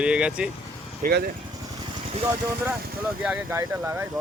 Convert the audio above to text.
গেছি, ঠিক আছে। ঠিক আছে বন্ধুরা, চলো গিয়ে আগে গাড়িটা লাগাই।